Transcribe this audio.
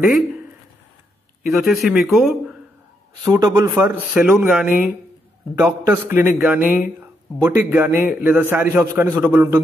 ఇది వచ్చేసి మీకు suitable for salon కానీ, డాక్టర్స్ క్లినిక్ కానీ, బొటిక్ కానీ, లేదా శారీ షాప్స్ కానీ సూటబుల్ ఉంటుంది.